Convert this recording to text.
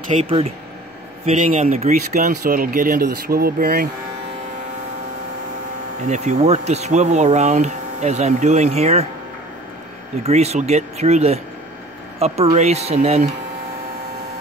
Tapered fitting on the grease gun so it'll get into the swivel bearing. And if you work the swivel around as I'm doing here, the grease will get through the upper race and then